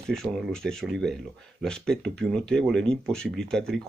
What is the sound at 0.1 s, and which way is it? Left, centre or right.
Speech, centre.